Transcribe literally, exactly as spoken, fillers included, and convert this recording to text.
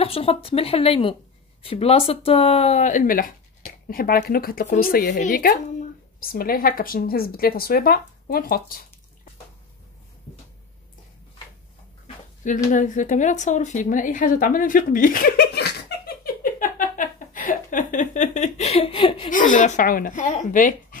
باش نحط ملح الليمون في بلاصة الملح، نحب على نكهة القروصيه هذيك. بسم الله. هكا باش نهز بثلاثة صوابع ونحط. الكاميرا تصور فيك، من اي حاجة تعملها نفيق بيك. رفعونا. باهي.